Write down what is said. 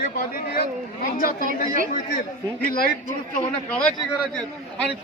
बांधलेली आहे. आमच्या चांदई येथील ही लाईट दुरुस्त होणं काळाची गरज आहे आणि.